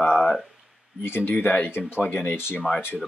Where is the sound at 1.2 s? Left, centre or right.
Left.